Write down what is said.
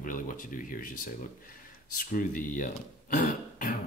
Really what you do here is you say, look, screw the